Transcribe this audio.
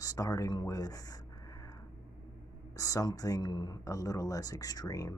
Starting with something a little less extreme.